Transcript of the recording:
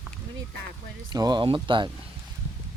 มื้อนี้ตากไว้ด้วย โอ้เอามาตาก